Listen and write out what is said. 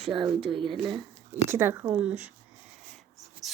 Ya videoya girelim. 2 dakika olmuş.